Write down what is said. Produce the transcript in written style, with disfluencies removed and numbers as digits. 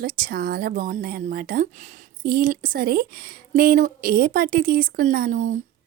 చాలా బాగున్నాయి అన్నమాట. సరే, నేను ఏ పట్టి తీసుకున్నాను?